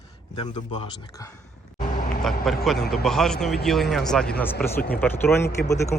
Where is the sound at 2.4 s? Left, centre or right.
Centre.